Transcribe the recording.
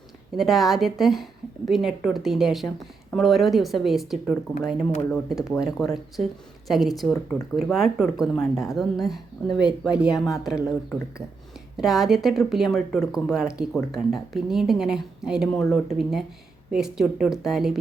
എന്നിട്ട് ആദ്യത്തെ പിന്നെ ഇട്ട് കൊടുത്തതിന് ശേഷം നമ്മൾ ഓരോ ദിവസം വേസ്റ്റ് ഇട്ട് കൊടുക്കുമ്പോൾ അതിന്റെ മുകളിലോട്ട് ഇതുപോലെ കുറച്ച് ചകിരിച്ചോറ് ഇട്ട് കൊടുക്കുക. ഒരുപാട് ഇട്ട് കൊടുക്കുകയൊന്നും വേണ്ട, അതൊന്ന് വലിയാൻ മാത്രമുള്ളത് ഇട്ട് കൊടുക്കുക. എന്നിട്ട് ആദ്യത്തെ ട്രിപ്പിൽ നമ്മൾ ഇട്ട് കൊടുക്കുമ്പോൾ ഇളക്കി കൊടുക്കണ്ട. പിന്നീട് ഇങ്ങനെ അതിന്റെ മുകളിലോട്ട് പിന്നെ വേസ്റ്റ് ഇട്ട് കൊടുത്താൽ.